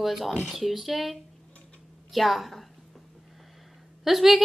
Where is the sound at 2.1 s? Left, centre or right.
Centre.